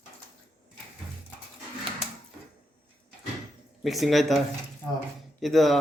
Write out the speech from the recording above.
Mixing ಆಯ್ತಾ? ಇದು.